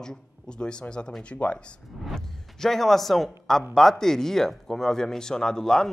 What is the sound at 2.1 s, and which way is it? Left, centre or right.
Speech, centre.